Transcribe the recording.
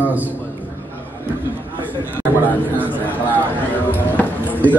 Ị.